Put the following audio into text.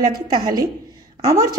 লাগে তাহলে আমার।